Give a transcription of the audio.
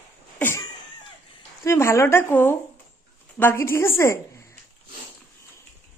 তুমি ভালোটা কো, বাকি ঠিক আছে।